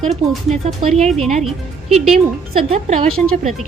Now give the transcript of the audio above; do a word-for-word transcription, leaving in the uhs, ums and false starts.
पोहोचण्याचा पर्याय देणारी ही डेमो सध्या प्रवाशांच्या प्रतीक्षेत.